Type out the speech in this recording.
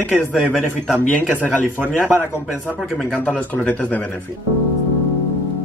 Que es de Benefit también, que es de California, para compensar porque me encantan los coloretes de Benefit.